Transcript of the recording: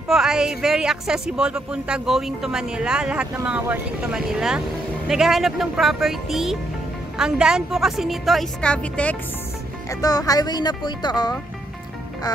Po ay very accessible papunta going to Manila, lahat ng mga working to Manila. Naghahanap ng property. Ang daan po kasi nito is Cavitex. Ito, highway na po ito, oh.